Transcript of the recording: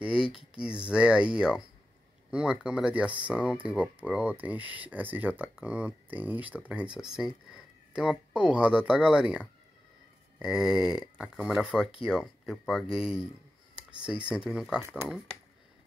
Que quiser aí, ó, uma câmera de ação, tem GoPro, tem SJCam, tem Insta360, tem uma porrada, tá, galerinha? A câmera foi aqui, ó, eu paguei 600 no cartão.